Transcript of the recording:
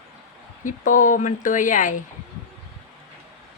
ฮิปโปมันตัวใหญ่